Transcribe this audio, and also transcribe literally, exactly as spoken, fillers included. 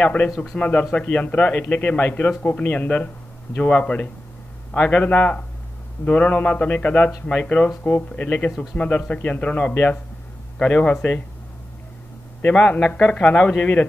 આપણે સૂક્ષ્મદર્શક યંત્ર એટલે કે માઇક્રોસ્કોપની અંદર જોવા પડે. આગળના ધોરણોમાં તમે કદાચ માઇક્રોસ્કોપ એટલે કે સૂક્ષ્મદર્શક યંત્રનો અભ્યાસ કર્યો હશે. તેમાં નક્કર ખાનાઓ જેવી.